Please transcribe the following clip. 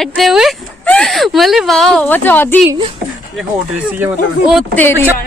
बैठते हुए मतलब वाह, वो तो आधी। ये हॉट एसी है मतलब। ओ तेरी।